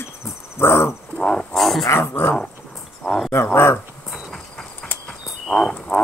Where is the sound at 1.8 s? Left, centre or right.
Left.